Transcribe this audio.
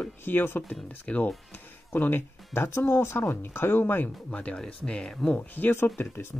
髭を剃ってるんですけど、このね、脱毛サロンに通う前まではですね、もう髭を剃ってるとですね、